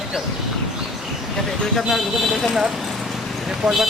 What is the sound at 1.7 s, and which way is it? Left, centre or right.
Speech, centre.